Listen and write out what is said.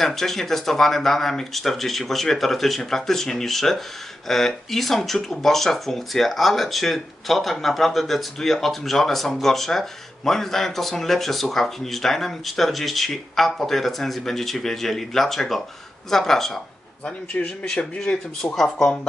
Wcześniej testowany Dynamic 40, właściwie teoretycznie praktycznie niższy, i są ciut uboższe funkcje, ale czy to tak naprawdę decyduje o tym, że one są gorsze? Moim zdaniem to są lepsze słuchawki niż Dynamic 40, a po tej recenzji będziecie wiedzieli dlaczego. Zapraszam. Zanim przyjrzymy się bliżej tym słuchawkom.